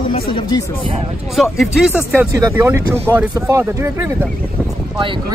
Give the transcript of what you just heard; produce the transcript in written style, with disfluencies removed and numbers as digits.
The message of Jesus. So if Jesus tells you that the only true God is the Father, do you agree with that? I agree.